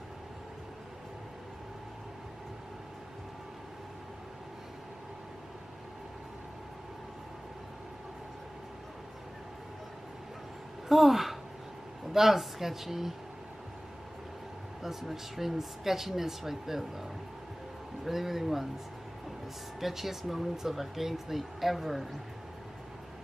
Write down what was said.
Oh, well, that was sketchy. That's some extreme sketchiness right there, though. It really, really was. One of the sketchiest moments of a gameplay ever.